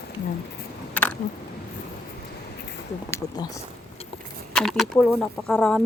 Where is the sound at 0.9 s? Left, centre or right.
Centre.